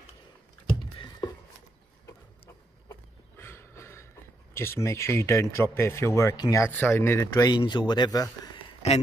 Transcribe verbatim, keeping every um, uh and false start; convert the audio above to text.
Just make sure you don't drop it if you're working outside near the drains or whatever. And